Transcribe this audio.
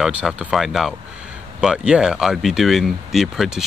I'll just have to find out. But yeah, I'd be doing the apprenticeship.